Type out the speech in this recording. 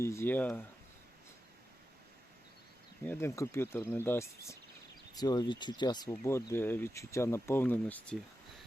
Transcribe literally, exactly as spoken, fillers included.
Є. Ні один комп'ютер не дасть цього відчуття свободи, відчуття наповненості.